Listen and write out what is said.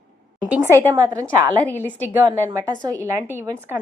Paintings అయితే మాత్రం చాలా రియలిస్టిక్గా ఉన్నాయన్నమాట. సో ఇలాంటి ఈవెంట్స్.